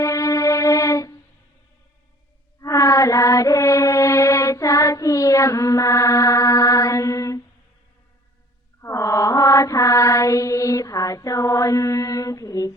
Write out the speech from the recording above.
ช พระเดชะเทียมมาน ขอไทยผจญพิ